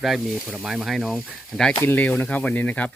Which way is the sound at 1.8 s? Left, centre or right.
Left.